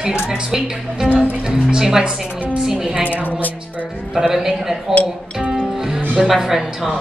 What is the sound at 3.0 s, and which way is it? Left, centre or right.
Speech, right.